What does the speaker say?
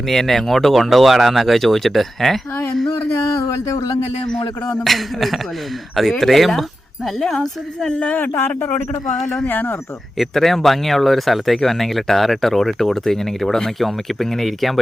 നീ എന്നെ എങ്ങോട്ട് കൊണ്ടുപോകാടാന്നൊക്കെ ചോദിച്ചിട്ട്. എന്ന് പറഞ്ഞാൽ അതുപോലത്തെ ഉരുളങ്കല്ല് മോളിൽ കൂടെ വന്നപ്പോൾ എനിക്ക് പേടി പോലെ തോന്നി. അത് ഇത്രയും നല്ല ആസ്വദിച്ച് നല്ല ടാറിട്ട റോഡിൽ കൂടെ പോകാമല്ലോ എന്ന് ഞാൻ ഓർത്തു. ഇത്രയും ഭംഗിയുള്ള ഒരു സ്ഥലത്തേക്ക് വന്നെങ്കിൽ ടാറിട്ട റോഡ് ഇട്ട് കൊടുത്തു കഴിഞ്ഞിട്ടുണ്ടെങ്കിൽ ഇവിടെ നോക്കി അമ്മയ്ക്ക് ഇപ്പം ഇങ്ങനെ ഇരിക്കാൻ.